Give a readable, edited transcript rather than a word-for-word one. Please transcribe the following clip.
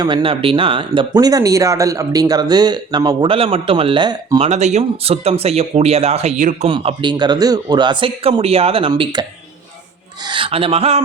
என்ன அப்படின்னா, இந்த புனித நீராடல் அப்படிங்கிறது நம்ம உடலை மட்டுமல்ல மனதையும் சுத்தம் செய்யக்கூடியதாக இருக்கும் அப்படிங்கிறது ஒரு அசைக்க முடியாத நம்பிக்கை. அந்த மகா